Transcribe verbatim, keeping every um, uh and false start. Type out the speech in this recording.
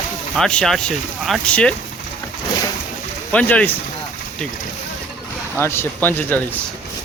आठशे आठशे आठशे पंचेचाळीस. ठीक आहे, आठशे पंचेचाळीस.